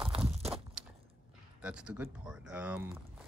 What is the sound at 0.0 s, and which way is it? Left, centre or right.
Walk, right.